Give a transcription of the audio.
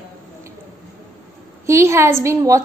He has been